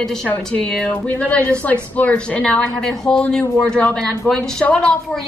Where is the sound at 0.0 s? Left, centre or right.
Centre.